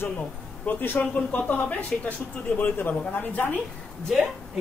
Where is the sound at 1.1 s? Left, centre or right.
Left.